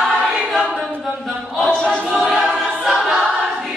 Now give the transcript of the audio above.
Dam, dam, dam, dam.